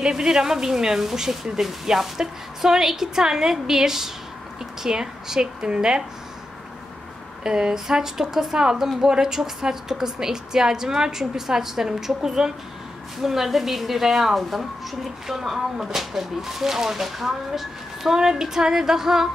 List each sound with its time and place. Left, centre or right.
0.0 s a woman's voice: centre
7.4 s a woman's voice: centre